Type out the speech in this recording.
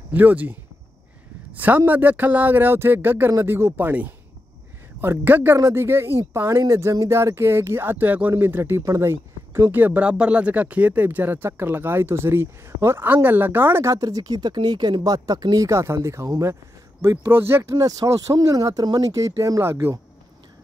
लियो जी, सामने देखण लाग रहे थे घग्गर नदी को पानी, और घग्गर नदी के ई पानी ने जमींदार के है कि आ तो है कोनी भी टीपण दाई, क्योंकि ये बराबर ला जगह खेत है बेचारा चक्कर लगाई तो सरी। और अंग लगाण खातर जिकी तकनीक है, बात तकनीक आ थाने दिखाऊं मैं भाई। प्रोजेक्ट ने सालो समझण खातर मने कई टाइम लाग गयो।